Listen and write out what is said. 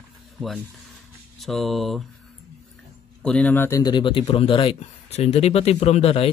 1. So, kunin naman natin derivative from the right. So, yung derivative from the right,